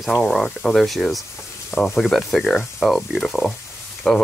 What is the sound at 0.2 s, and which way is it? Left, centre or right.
Speech, centre.